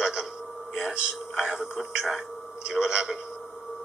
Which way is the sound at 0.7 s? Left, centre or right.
Centre.